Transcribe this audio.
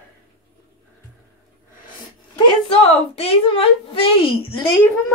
Piss off! These are my feet! Leave them.